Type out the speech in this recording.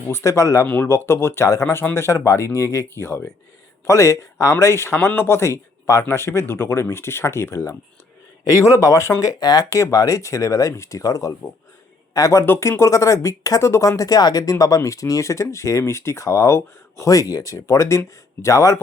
বুঝতে পারলাম মূল বক্তব্য চারখানা সন্দেশ আর বাড়ি নিয়ে গিয়ে কী হবে। ফলে আমরা এই সামান্য পথেই পার্টনারশিপে দুটো করে মিষ্টি সাঁটিয়ে ফেললাম। এই হলো বাবার সঙ্গে একেবারে ছেলেবেলায় মিষ্টি খাওয়ার গল্প। একবার দক্ষিণ কলকাতার এক বিখ্যাত দোকান থেকে আগের দিন বাবা মিষ্টি নিয়ে এসেছেন, সে মিষ্টি খাওয়াও হয়ে গিয়েছে। পরের দিন যাওয়ার।